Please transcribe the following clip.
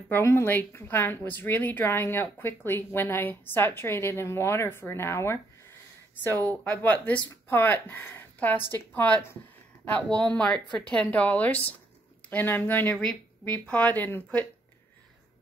Bromeliad plant was really drying out quickly when I saturated in water for an hour. So I bought this pot, plastic pot, at Walmart for $10, and I'm going to repot it and put